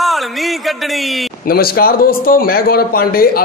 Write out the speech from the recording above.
नहीं कड्ढनी। नमस्कार दोस्तों, मैं गौरव पांडे।